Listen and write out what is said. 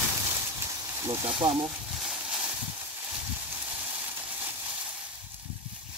Lo tapamos.